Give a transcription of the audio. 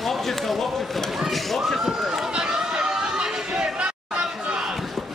Łokcie są, łokcie są. Łokcie są.